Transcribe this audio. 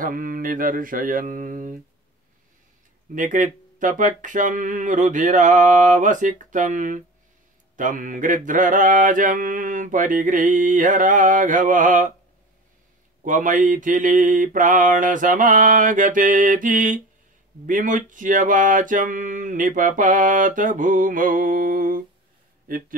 निदर्शयन्। निकृत्तपक्षं रुधिरावसिक्तं तं गृध्रराजं परिगृह्य राघवः। क्व मैथिली प्राणसमागतेति विमुच्य वाचं निपपात भूमौ।